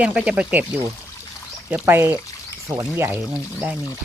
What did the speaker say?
ยนก็จะไปเก็บอยู่ เดี๋ยวไปสวนใหญ่มันได้มี